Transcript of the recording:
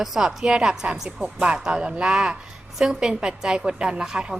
ดสอบที่ระดับ 36 บาทต่อดอลลาร์ ซึ่งเป็นปัจจัยกดดันราคาทอง